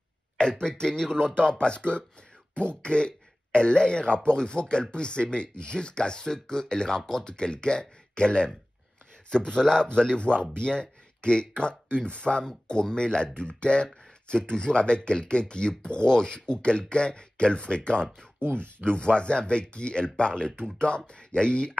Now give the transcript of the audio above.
Elle peut tenir longtemps parce que pour qu'elle ait un rapport, il faut qu'elle puisse aimer jusqu'à ce qu'elle rencontre quelqu'un qu'elle aime. C'est pour cela, vous allez voir bien que quand une femme commet l'adultère, c'est toujours avec quelqu'un qui est proche ou quelqu'un qu'elle fréquente ou le voisin avec qui elle parle tout le temps. Il y a eu.